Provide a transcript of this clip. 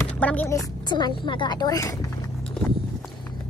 But I'm giving this to my goddaughter.